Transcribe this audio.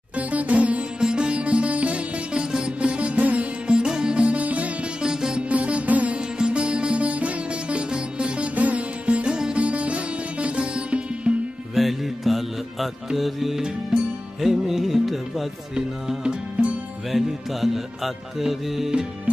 වැලිතල අතරේ හෙමිහිට බසිනා, වැලිතල අතරේ.